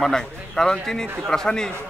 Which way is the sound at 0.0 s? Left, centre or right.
Centre.